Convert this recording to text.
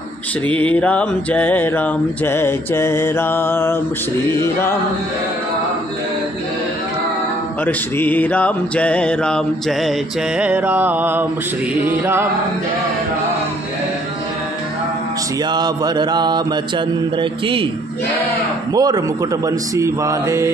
Shri Ram Jai Ram Jai Jai Ram, Shri Ram और श्री राम जय राम जय जय राम, श्री राम। सियावर रामचंद्र की, मोर मुकुट बंसी वाले।